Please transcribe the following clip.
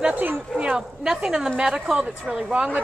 Nothing, you know, nothing in the medical that's really wrong with